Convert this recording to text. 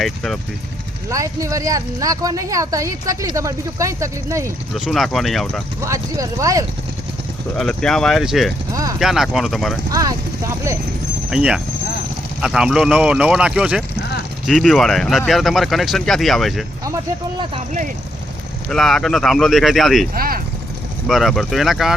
Light તરફથી? લાઇટની વરિયાદ નાખવા નહીં આવતા, એ જ તકલીફ અમારે, બીજું કઈ તકલીફ નહીં. એટલે શું નાખવા નહીં આવતા? વાયર. એટલે ત્યાં વાયર છે? હા. ક્યાં નાખવાનો તમારે? હા, થાંભલે. અહીંયા? હા. આ થાંભલો નવો નવો નાખ્યો છે? હા. જીબી વાળાએ. અને અત્યારે તમારે કનેક્શન ક્યાંથી આવે છે? અમારે ઠેઠ ઓલા થાંભલે છે. પેલા આગળનો થાંભલો દેખાય ત્યાંથી? હા. બરાબર. તો એના કારણે.